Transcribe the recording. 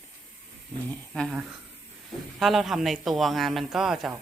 นี่นะคะ ถ้าเราทำในตัวงานมันก็จะออก